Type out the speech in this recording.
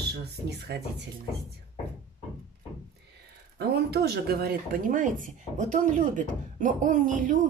Снисходительность. А он тоже говорит, понимаете, вот он любит, но он не любит.